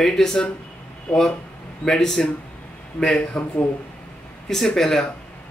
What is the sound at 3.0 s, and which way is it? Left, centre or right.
A man's voice, left.